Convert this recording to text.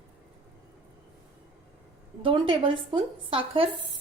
2 tablespoon साखर.